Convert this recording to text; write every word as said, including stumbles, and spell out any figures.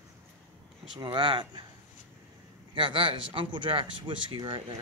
Some of that. Yeah, that is Uncle Jack's whiskey right there.